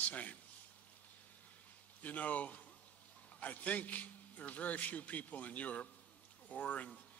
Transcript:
Same. I think there are very few people in Europe or in